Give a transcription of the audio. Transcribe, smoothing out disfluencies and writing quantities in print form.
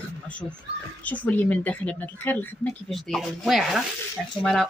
شوفوا لي من الداخل البنات الخير الخدمة كيفاش دايرة واعرة. هانتوما راه.